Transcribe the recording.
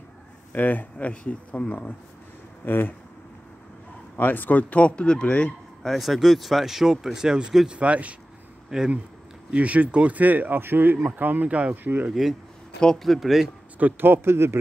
If you turn that on. It's called Top of the Brae. It's a good fish shop. It sells good fish. You should go to it. I'll show you, my camera guy will show you it again. Top of the Brae. It's called Top of the Brae.